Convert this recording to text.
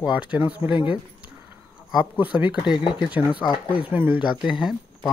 8 channels मिलेंगे। आपको सभी कैटेगरी के चैनल्स आपको इसमें मिल जाते हैं।